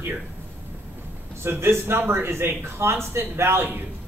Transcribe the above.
Here. So this number is a constant value.